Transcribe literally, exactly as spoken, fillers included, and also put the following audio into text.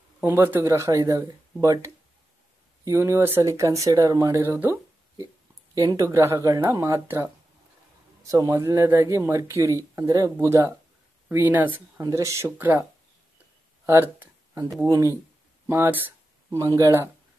ಒಂಬತ್ತು ಗ್ರಹ ಇದ್ದಾವೆ. ಬಟ್ ಯೂನಿವರ್ಸಲ್ಲಿ ಕನ್ಸಿಡರ್ ಮಾಡಿರೋದು ಎಂಟು ಗ್ರಹಗಳನ್ನ ಮಾತ್ರ. ಸೊ ಮೊದಲನೇದಾಗಿ ಮರ್ಕ್ಯುರಿ ಅಂದರೆ ಬುಧ, ವೀನಸ್ ಅಂದರೆ ಶುಕ್ರ, ಅರ್ತ್ ಅಂದರೆ ಭೂಮಿ, ಮಾರ್ಸ್ ಮಂಗಳ.